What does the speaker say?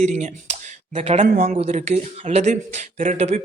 இந்த கடன் வாங்குவதற்கு அல்லது பிறர்கிட்ட போய்.